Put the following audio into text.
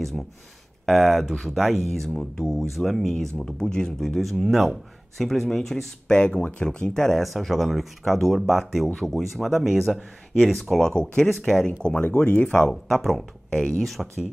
Do judaísmo, do islamismo, do budismo, do hinduísmo. Não. Simplesmente eles pegam aquilo que interessa, jogam no liquidificador, bateu, jogou em cima da mesa, e eles colocam o que eles querem como alegoria e falam, tá pronto, é isso aqui.